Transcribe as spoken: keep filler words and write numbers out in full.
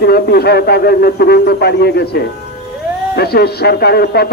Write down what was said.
MP সহ তাদের নেতৃবৃন্দ পালিয়ে গেছে। দেশের সরকারের পতন।